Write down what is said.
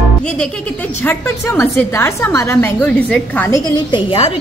ये देखिए कितने झटपट से मज़ेदार सा हमारा मैंगो डेजर्ट खाने के लिए तैयार हो।